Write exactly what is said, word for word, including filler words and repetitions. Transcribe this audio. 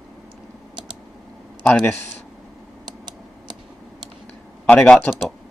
あれです。あれがちょっと。